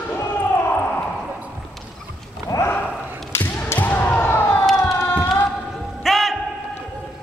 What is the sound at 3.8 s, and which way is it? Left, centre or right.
Basketball bounce, left.